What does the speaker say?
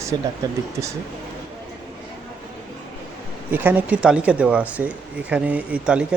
Doctor দেখতেছে। এখানে একটি তালিকা দেওয়া আছে। এখানে এই তালিকা।